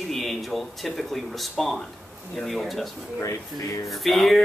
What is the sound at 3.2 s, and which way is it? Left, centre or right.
Speech, left.